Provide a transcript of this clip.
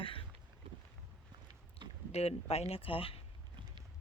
เดินไปนะคะ